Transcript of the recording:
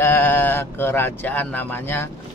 Kerajaan namanya.